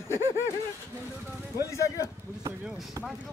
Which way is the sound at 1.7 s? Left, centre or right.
Left.